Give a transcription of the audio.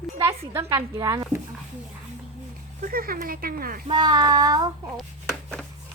ได้สิต้องการกี่ล้าน พวกเธอทำอะไรกันเหรอ เบา